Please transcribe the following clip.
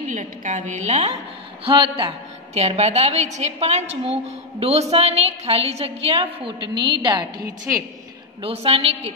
લટકાવેલા હતા. ત્યારબાદ આવે છે પાંચમું, ડોસાને ખાલી જગ્યા ફૂટની દાઢી છે. ડોસાને.